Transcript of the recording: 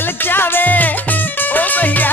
ललचावे। ओ भैया।